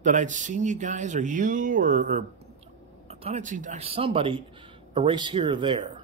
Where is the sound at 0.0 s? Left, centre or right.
Right.